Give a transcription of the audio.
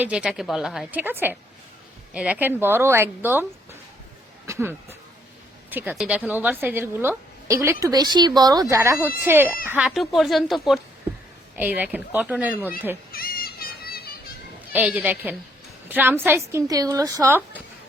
যেটাকে বলা হয়, ঠিক আছে? এই দেখেন বড় একদম, ঠিক আছে। এই দেখেন ওভার সাইজের গুলো, এগুলো একটু বেশি বড়, যারা হচ্ছে হাঁটু পর্যন্ত। এই দেখেন কটনের মধ্যে, এই যে দেখেন ড্রাম সাইজ কিন্তু এগুলো সব।